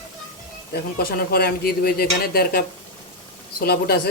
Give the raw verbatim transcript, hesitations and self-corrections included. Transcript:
এখন কষানোর পরে আমি দিয়ে দেবো এই যে এখানে দেড় কাপ ছোলা বুট আছে।